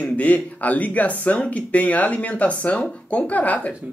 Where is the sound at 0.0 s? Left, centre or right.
Left.